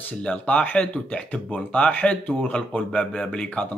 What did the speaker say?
سلال طاحت وتاع تبون طاحت وغلقوا الباب ب les cadenas.